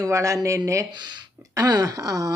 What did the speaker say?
વાળાને ને.